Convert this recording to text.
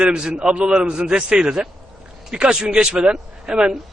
Ablalarımızın desteğiyle de birkaç gün geçmeden hemen.